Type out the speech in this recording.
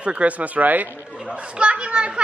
For Christmas, right? Squawky.